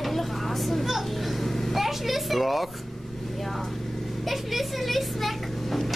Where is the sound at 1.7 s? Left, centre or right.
Centre.